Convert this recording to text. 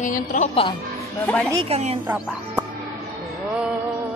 Inyong tropa. Babalik ang iyong tropa. Oh.